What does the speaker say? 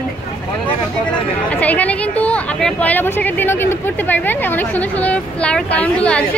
আচ্ছা, এখানে কিন্তু আপনারা পয়লা বৈশাখের দিনও কিন্তু পড়তে পারবেন। অনেক সুন্দর সুন্দর ফ্লাওয়ার ক্রাউনগুলো আছে।